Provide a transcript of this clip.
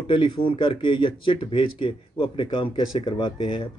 Telephone करके या chit भेज के वो अपने काम कैसे करवाते हैं।